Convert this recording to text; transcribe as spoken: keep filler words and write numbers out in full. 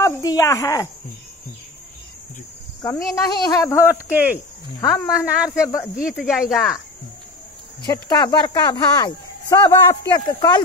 सब दिया है, कमी नहीं है वोट के। हम महनार से जीत जाएगा। छोटका बड़का भाई सब आपके कल।